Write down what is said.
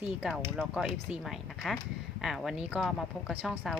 เก่าแล้วก็ FC ใหม่นะคะ วันนี้ก็มาพบกับช่องสาว